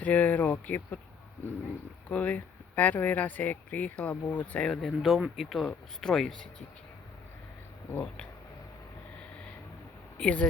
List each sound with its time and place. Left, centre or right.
0.0 s speech: centre
2.0 s speech: centre
4.7 s speech: centre
7.9 s speech: centre
10.2 s speech: centre